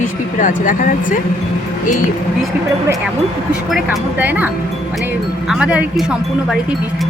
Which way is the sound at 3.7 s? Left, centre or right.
Centre.